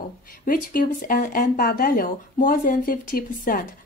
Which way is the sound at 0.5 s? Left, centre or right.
Left.